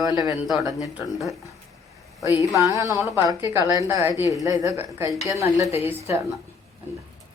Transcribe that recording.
അതുപോലെ വെന്തുടഞ്ഞിട്ടുണ്ട്. അപ്പോൾ ഈ മാങ്ങ നമ്മൾ പറക്കി കളയേണ്ട കാര്യമില്ല. ഇത് കഴിക്കാൻ നല്ല ടേസ്റ്റാണ്. കണ്ടോ?